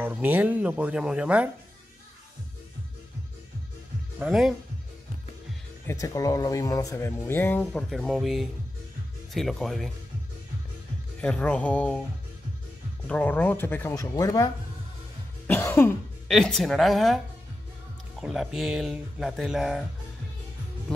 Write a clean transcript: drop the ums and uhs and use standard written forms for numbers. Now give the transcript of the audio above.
Miel lo podríamos llamar, ¿vale? Este color lo mismo no se ve muy bien porque el móvil sí lo coge bien. Es rojo, rojo, rojo, este pesca mucho en Huelva. Este naranja, con la piel, la tela.